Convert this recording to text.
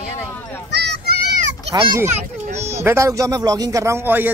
हाँ जी बेटा रुक जाओ, मैं व्लॉगिंग कर रहा हूँ। और ये।